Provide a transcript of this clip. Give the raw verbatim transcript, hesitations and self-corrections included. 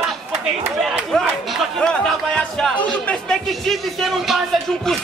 Você espera demais, só que nunca vai achar. Tudo perspectiva e você não passa de um cuzão.